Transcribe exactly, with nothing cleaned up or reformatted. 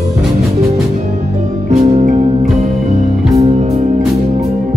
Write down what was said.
(no speech)